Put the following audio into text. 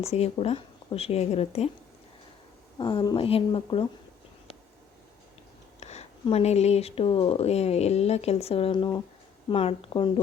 ಮನಸ್ಸಿಗೆ ಕೂಡ ಖುಷಿಯಾಗಿರುತ್ತೆ. ಹೆಣ್ಮಕ್ಕಳು ಮನೆಯಲ್ಲಿ ಎಷ್ಟು ಎಲ್ಲ ಕೆಲಸಗಳನ್ನು ಮಾಡಿಕೊಂಡು.